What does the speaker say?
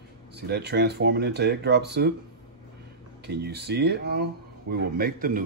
See that transforming into egg drop soup? Can you see it? Now we will make the noodles.